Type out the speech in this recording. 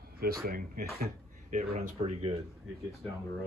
This thing, it runs pretty good. It gets down the road.